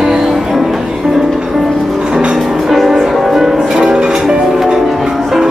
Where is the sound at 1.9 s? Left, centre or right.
Centre.